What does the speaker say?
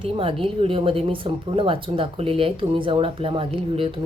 ती मागील व्हिडिओमध्ये मी संपूर्ण वाचून दाखवलेली आहे. तुम्ही जाऊन आपला मागील व्हिडिओ तुम्ही.